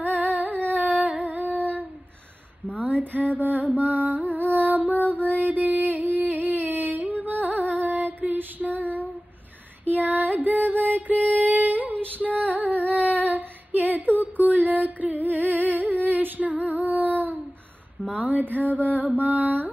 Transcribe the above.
Madhava മാമവ Deva Krishna Yadava Krishna Yadukula Krishna Madhava.